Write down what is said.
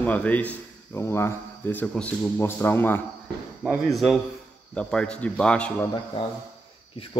Uma vez, vamos lá ver se eu consigo mostrar uma visão da parte de baixo lá da casa, que ficou.